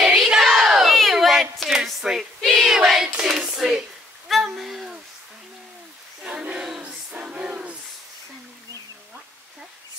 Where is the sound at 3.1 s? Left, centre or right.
Centre.